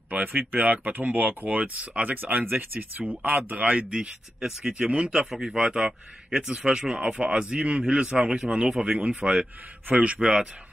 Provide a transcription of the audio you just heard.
Bei Friedberg, bei Tombaugher Kreuz, A661 zu, A3 dicht. Es geht hier munter, flockig weiter. Jetzt ist Vollsperrung auf der A7, Hildesheim Richtung Hannover wegen Unfall. Voll gesperrt.